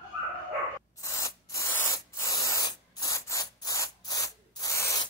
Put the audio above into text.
(no speech)